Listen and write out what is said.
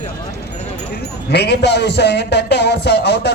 మిగతా విషయం ఏంటంటే అవుటర్.